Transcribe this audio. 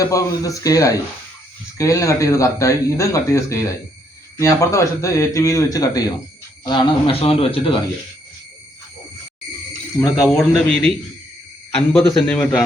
ഇപ്പം ഇത് സ്കെയിലായി, സ്കെയിലിന് കട്ട് ചെയ്ത് കറക്റ്റായി, ഇതും കട്ട് ചെയ്ത് സ്കെയിലായി. ഇനി അപ്പുറത്തെ വശത്ത് ഏറ്റ് വീതി വെച്ച് കട്ട് ചെയ്യണം. അതാണ് മെഷർമെൻറ്റ് വെച്ചിട്ട് കാണിക്കുക. നമ്മുടെ കബോർഡിന്റെ വീതി 50 സെൻറ്റിമീറ്ററാണ്.